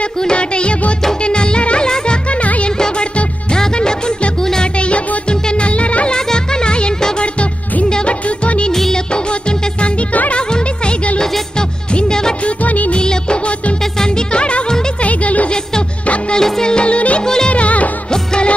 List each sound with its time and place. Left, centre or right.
0.2 s music: left
3.5 s music: centre
4.7 s music: left
6.1 s music: centre
12.4 s music of bollywood: left
12.9 s music: left
16.3 s music: centre; by 17.2 s left
17.2 s music: centre
17.5 s music: left
18.1 s music: centre